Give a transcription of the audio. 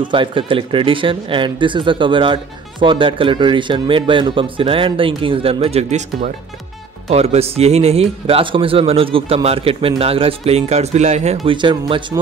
5 का collector edition and this is the cover art for that collector edition made by Anupam Sinha and the inking is done by Jagdish Kumar. और बस यही नहीं, राज comics by Manoj Gupta market में Nagraj playing cards भी लाए हैं which are much more।